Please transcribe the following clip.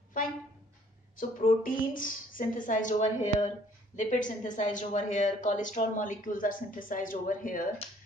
Fine. So proteins synthesized over here, lipids synthesized over here, cholesterol molecules are synthesized over here.